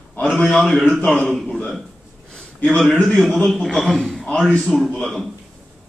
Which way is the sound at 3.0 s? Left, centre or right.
Centre.